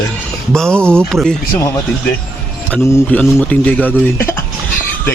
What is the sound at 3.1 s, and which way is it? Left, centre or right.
Speech, centre.